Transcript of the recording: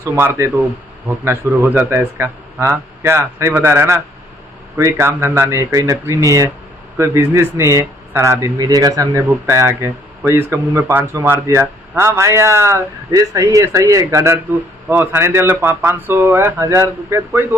मारते तो भौंकना शुरू हो जाता है इसका। हाँ, क्या सही बता रहा है ना? कोई काम धंधा नहीं है, कोई नौकरी नहीं है, कोई बिजनेस नहीं है, सारा दिन मीडिया के सामने भौंकता है आके। कोई इसका मुंह में 500 मार दिया, हाँ भाई यार ये सही है, सही है, गडर तू, ओ, सनी देओल ने 500 है, 1000 रुपये, कोई